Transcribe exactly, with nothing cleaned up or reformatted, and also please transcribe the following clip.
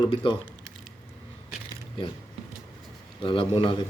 Ito. Yan. Lalabo natin.